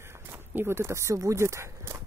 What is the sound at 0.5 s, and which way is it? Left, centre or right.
Speech, right.